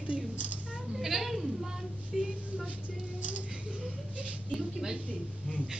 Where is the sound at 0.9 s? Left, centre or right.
Centre.